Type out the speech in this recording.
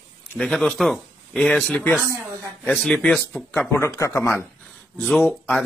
देखिए दोस्तों, ये है एस्क्लेपियस का प्रोडक्ट का कमाल, जो।